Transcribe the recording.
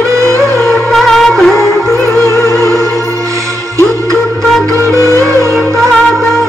बाबल दी, इक पगड़ी बाबल।